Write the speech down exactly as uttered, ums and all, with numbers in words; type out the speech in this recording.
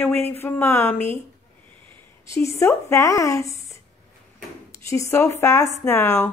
Waiting for mommy. She's so fast. She's so fast now.